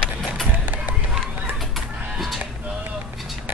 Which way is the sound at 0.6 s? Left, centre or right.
Right.